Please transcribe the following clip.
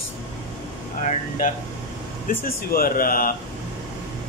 And this is your